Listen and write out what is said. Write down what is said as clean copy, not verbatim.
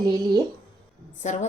ले लिए. सर्वात.